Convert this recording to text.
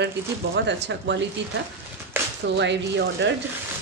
की थी, बहुत अच्छा क्वालिटी था, सो आई रीऑर्डर्ड।